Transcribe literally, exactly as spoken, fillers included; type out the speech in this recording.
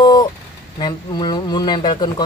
Nem, mun nempelkeun.